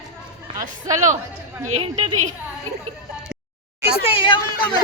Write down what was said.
అస్సలు ఏంటది?